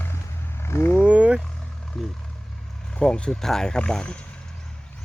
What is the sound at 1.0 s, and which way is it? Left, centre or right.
Vehicle, right.